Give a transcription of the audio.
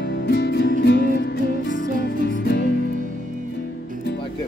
Give the softest way. Like that.